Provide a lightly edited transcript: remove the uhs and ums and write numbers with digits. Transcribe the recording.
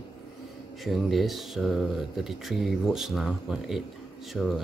Showing this, so 33 volts now, 0.8. So